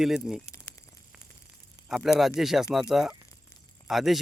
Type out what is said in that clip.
दिलेत मी. आपल्या राज्य शासनाचा आदेश.